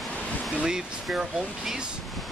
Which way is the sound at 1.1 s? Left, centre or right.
Centre.